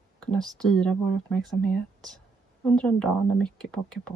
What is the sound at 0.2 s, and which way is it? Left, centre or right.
Speech, centre.